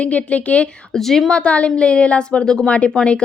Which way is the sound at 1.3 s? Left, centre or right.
Left.